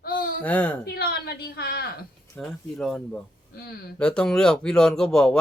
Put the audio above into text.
เออ พี่รอนสวัสดีค่ะ นะพี่รอนบอก อืม เราต้องเลือกพี่รอนก็บอกว่า